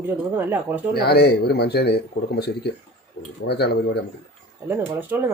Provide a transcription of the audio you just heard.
കുടിച്ചോ, നിങ്ങൾക്ക് നല്ല കൊളസ്ട്രോൾ. ഞാനേ ഒരു മനുഷ്യന് കൊടുക്കുമ്പോൾ ശരിക്കും കുറേച്ചുള്ള പരിപാടി നമുക്കില്ല. അല്ലെന്ന്, കൊളസ്ട്രോളിന്.